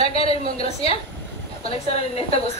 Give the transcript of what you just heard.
Daghan mo grasya. Panagsara ni tapos.